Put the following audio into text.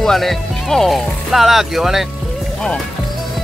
按呢，哦，辣辣叫按呢，哦。